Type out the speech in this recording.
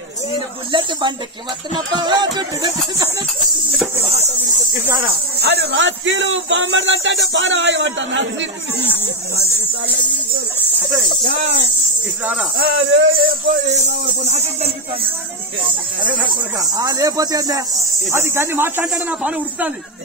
నేను బుల్లెట్ బండికి వస్తున్నప్ప అది రాజకీయాలు బామ్మర్ది అంటే పానం ఆయమంటున్నా. లేకపోతే అది కానీ మాట్లాడితే నా పానం ఉడుకుతుంది.